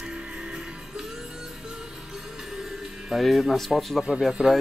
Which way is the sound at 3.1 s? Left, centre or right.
Centre.